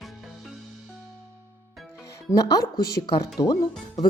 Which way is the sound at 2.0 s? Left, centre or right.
Left.